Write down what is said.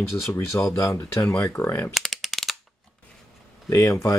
This will resolve down to 10 microamps. The AM5